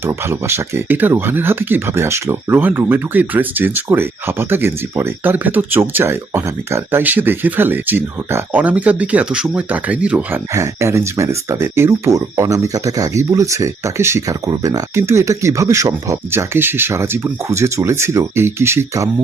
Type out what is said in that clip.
ভালোবাসাকে। এটা রোহানের হাতে কিভাবে আসলো? রোহান রুমে ঢুকে ড্রেস চেঞ্জ করে হাপাতা গেঞ্জি পরে। তার ভেতর চোখ যায় অনামিকার, তাই সে দেখে ফেলে চিহ্নটা। অনামিকার দিকে এত সময় তাকায়নি রোহান। হ্যাঁ, অ্যারেঞ্জ ম্যারেজ তাদের। এর উপর অনামিকা তাকে আগেই বলেছে তাকে স্বীকার করবে না। কিন্তু এটা কিভাবে সম্ভব? যাকে সে সারা জীবন খুঁজে চলেছিল, এই কি সেই কাম্য?